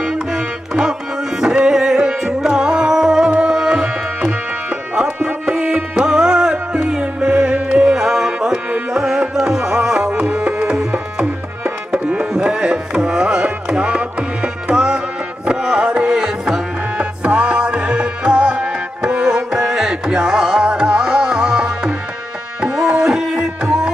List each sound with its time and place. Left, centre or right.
0.0 s music: centre
10.1 s tabla: right
15.4 s music: centre
17.0 s music: right